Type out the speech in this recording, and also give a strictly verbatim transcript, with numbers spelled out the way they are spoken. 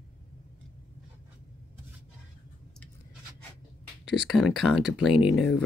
Just kind of contemplating over.